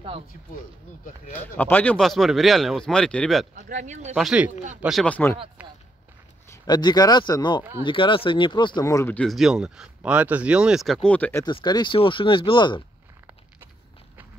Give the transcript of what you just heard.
Типа, ну так реально. А пойдем посмотрим, реально, вот смотрите, ребят. Пошли, пошли посмотрим. Это декорация, но декорация не просто может быть сделана, а это сделано из какого-то, это скорее всего шина из БелАЗа.